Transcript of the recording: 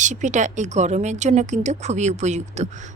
রেসিপিটা এই গরমের জন্য কিন্তু খুবই উপযুক্ত।